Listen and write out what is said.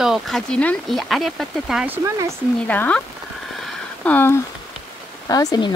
또 가지는 이 아랫밭에 다 심어놨습니다. 가슴이.